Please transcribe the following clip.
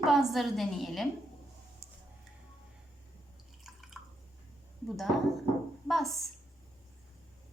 Bazları deneyelim. Bu da baz.